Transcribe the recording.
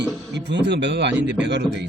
이 분홍색은 메가가 아닌데 메가로 돼 있어.